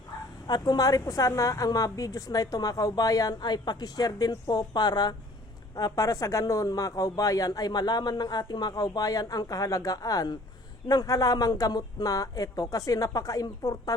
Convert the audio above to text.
At kung maaari po sana ang mga videos na ito, mga kaubayan, ay pakishare din po para sa ganon, mga kaubayan, ay malaman ng ating mga kaubayan ang kahalagaan ng halamang gamot na ito kasi napaka-importante.